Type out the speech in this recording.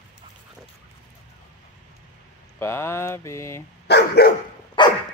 Bobby.